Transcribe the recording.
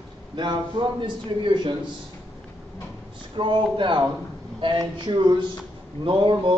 Now from distributions, scroll down and choose normal.